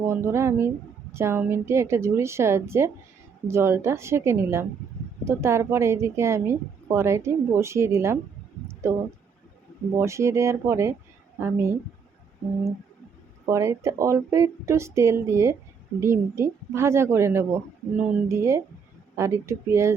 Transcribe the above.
বন্ধুরা, আমি চাউমিনটি একটা ঝুড়ির সাহায্যে জলটা সেঁকে নিলাম। তো তারপর এদিকে আমি কড়াইটি বসিয়ে দিলাম। তো বসিয়ে দেওয়ার পরে আমি কড়াইতে অল্প একটু তেল দিয়ে ডিমটি ভাজা করে নেব, নুন দিয়ে আর একটু পেঁয়াজ।